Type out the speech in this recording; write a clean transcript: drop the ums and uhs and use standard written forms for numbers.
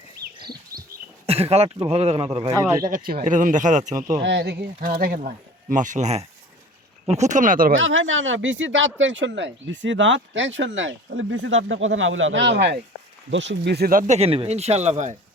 কালারটা একটু ভালো করে দেখেন আতর ভাই। হ্যাঁ ভাই, দেখাচ্ছি ভাই। এটা যেন দেখা যাচ্ছে না তো। হ্যাঁ দেখি, হ্যাঁ দেখেন ভাই। মার্শাল, হ্যাঁ, কোন খুদ কাম না আতর ভাই? না ভাই, না না, বিসি দাঁত টেনশন নাই। বিসি দাঁত টেনশন নাই। তাহলে বিসি দাঁত না কথা না বলে আতর ভাই। না ভাই। দর্শক বিসি দাঁত দেখে নিবে। ইনশাল্লাহ ভাই।